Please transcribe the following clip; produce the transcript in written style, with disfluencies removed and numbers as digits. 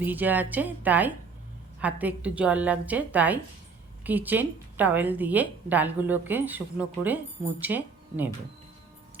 ভিজা আছে, তাই হাতে একটু জল লাগছে, তাই কিচেন টাওয়েল দিয়ে ডালগুলোকে শুকনো করে মুছে নেব।